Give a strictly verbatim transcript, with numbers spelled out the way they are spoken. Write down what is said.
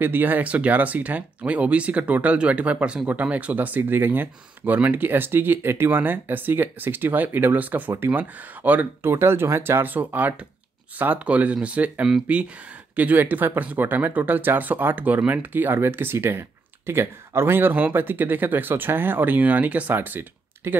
दिया है एक सौ ग्यारह सीट है। वहीं O B C का टोटल जो पचासी परसेंट कोटा में एक सौ दस सीट दी गई हैं गवर्नमेंट की, एस टी की इक्यासी है, एस सी के पैंसठ, E W S का इकतालीस और टोटल जो है चार सौ आठ सात कॉलेज में से एम पी के जो पचासी परसेंट कोटा में टोटल चार सौ आठ गवर्नमेंट की आयुर्वेद की सीटें हैं, ठीक है। और वहीं अगर होम्योपैथिक के देखें तो एक सौ छः हैं और यूनानी के साठ सीट, ठीक है।